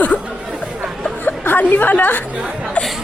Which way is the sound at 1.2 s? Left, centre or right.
Left.